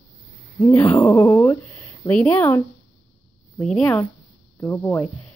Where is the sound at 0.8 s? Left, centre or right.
Centre.